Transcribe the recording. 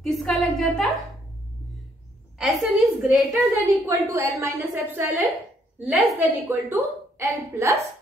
किसका लग जाता? Sn is greater than equal to L minus epsilon, less than equal to L plus।